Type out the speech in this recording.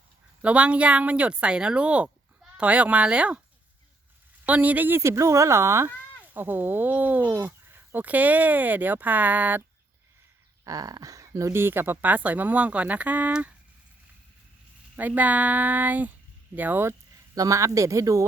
ระวังยางมันหยดใส่นะลูก ถอยออกมาแล้ว ต้นนี้ได้20ลูกแล้วเหรอ โอ้โห โอเค เดี๋ยวพา หนูดีกับป๊าป๊าสอยมะม่วงก่อนนะคะ bye bye เดี๋ยวเรามาอัปเดตให้ดู